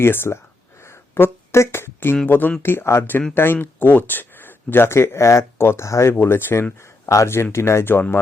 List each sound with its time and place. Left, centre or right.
0.0 s speech: left
0.9 s a sound: left
2.2 s speech: left